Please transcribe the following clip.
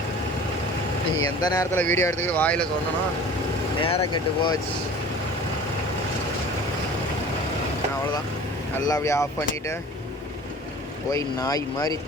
எந்த நேரத்தில் வீடியோ எடுத்துக்கிட்டு வாயில் சொன்னனோ நேரம் கெட்டு போச்சு. அவ்வளோதான். நல்லா அப்படியே ஆஃப் பண்ணிவிட்டு போய் நாய் மாதிரி.